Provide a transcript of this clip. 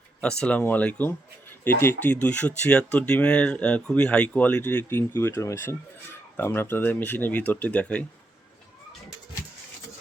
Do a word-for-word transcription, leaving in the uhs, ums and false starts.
আসসালামু আলাইকুম। এটি একটি দুইশো ছিয়াত্তর ডিমের খুবই হাই কোয়ালিটির একটি ইনকিউবেটর মেশিন। আমরা আপনাদের মেশিনের ভিতরটি দেখাই।